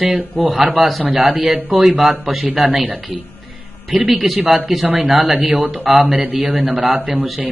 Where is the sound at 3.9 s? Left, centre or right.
Centre.